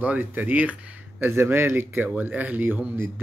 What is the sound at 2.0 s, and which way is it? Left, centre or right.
Speech, right.